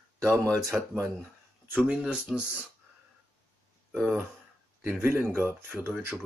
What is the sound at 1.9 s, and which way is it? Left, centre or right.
Speech, centre.